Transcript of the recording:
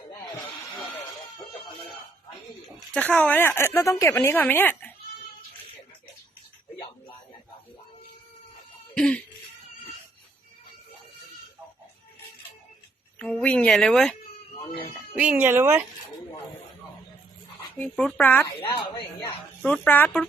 จะเข้าไหมเนี่ยเอ๊ะเราต้องเก็บอันนี้ก่อนไหมเนี่ย วิ่งใหญ่เลยเว้ย วิ่งใหญ่เลยเว้ย วิ่งปรูดปราด ปรูดปราดปรูด